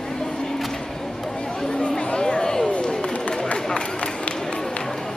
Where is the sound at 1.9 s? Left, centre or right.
Left.